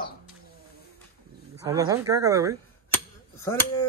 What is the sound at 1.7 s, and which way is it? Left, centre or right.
Speech, centre.